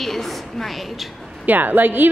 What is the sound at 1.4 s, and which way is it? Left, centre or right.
Speech, right.